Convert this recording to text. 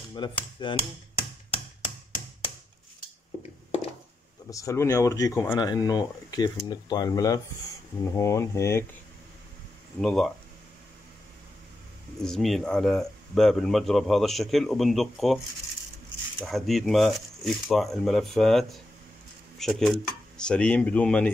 الملف الثاني. بس خلوني اورجيكم أنا انه كيف بنقطع الملف من هون هيك. نضع الإزميل على باب المجرى بهذا الشكل وبندقه لحديد ما يقطع الملفات بشكل سليم بدون ما.